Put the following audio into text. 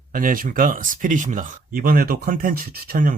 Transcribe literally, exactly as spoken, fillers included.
안녕하십니까, 스피릿입니다. 이번에도 컨텐츠 추천.